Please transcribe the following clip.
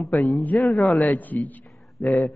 本性上来。